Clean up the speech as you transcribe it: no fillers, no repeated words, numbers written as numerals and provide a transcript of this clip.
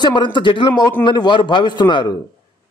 మరింత జటిలం అవుతుందని వారు భావిస్తున్నారు.